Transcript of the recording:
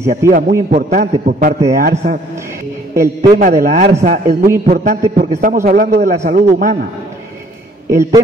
Iniciativa muy importante por parte de ARSA. El tema de la ARSA es muy importante porque estamos hablando de la salud humana. El tema